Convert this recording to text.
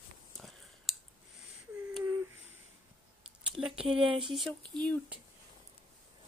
Look at her, she's so cute.